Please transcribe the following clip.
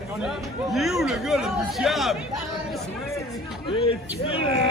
Il est où le gars le plus fiable?